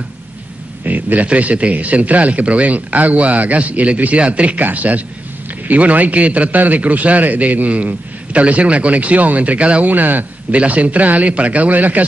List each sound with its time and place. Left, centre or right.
0.8 s a man's voice: right
9.8 s a man's voice: right
10.5 s a man's voice: right